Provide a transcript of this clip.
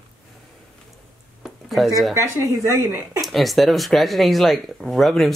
Instead of scratching it, he's hugging it. Instead of scratching it, he's like rubbing himself.